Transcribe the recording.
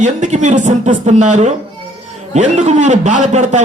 ఎందుకు మీరు చింతిస్తున్నారు? ఎందుకు మీరు బాధపడతా?